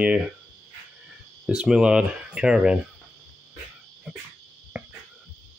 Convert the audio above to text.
You this Millard caravan.